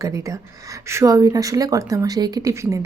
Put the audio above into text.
তরকারিটা। সোয়াবিন আসলে কর্তামশাইকে টিফিনে।